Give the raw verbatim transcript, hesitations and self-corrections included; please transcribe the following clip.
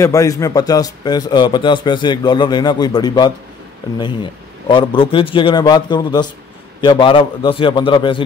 भाई इसमें पचास पैसे पचास पैसे एक डॉलर लेना कोई बड़ी बात नहीं है। और ब्रोकरेज की अगर मैं बात करूँ तो दस या बारह दस या पंद्रह पैसे।